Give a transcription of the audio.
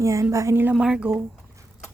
Yan, bahay nila Margot.